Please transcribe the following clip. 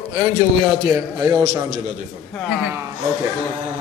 Engjëlli atje, ajo është Angela, do i thonë. Okej.